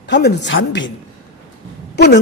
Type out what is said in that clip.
他们的产品不能。